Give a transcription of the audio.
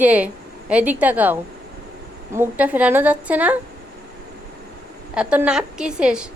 যে এদিক তাকাও, মুখটা ফেরানো যাচ্ছে না, এত নাক কিসেস?